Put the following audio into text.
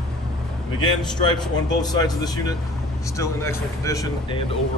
And again, stripes on both sides of this unit, still in excellent condition and over.